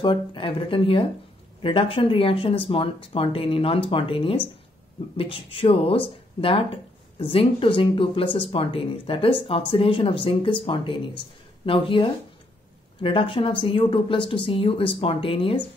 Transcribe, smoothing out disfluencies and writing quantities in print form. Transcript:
What I've written here, reduction reaction is spontaneous, non-spontaneous, which shows that zinc to zinc 2 plus is spontaneous. That is, oxidation of zinc is spontaneous. Now here, reduction of Cu2 plus to Cu is spontaneous.